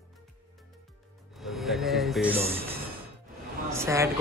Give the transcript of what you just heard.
Taxes paid on. Sad.